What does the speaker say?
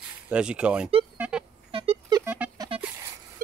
There's your coin.